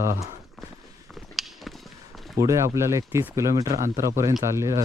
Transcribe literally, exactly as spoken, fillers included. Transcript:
पुढे आपल्याला एक तीस किलोमीटर अंतरापर्यंत चाललेलं.